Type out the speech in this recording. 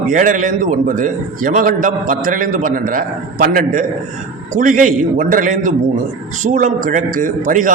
7:30லேருந்து 9, யமகண்டம் 10:30லேருந்து 12, குளிகை 1:30லேருந்து 3, சூலம் கிழக்கு, பரிகாரம்.